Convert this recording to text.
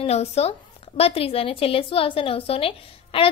932 અને છેલ્લે શું આવશે? 938.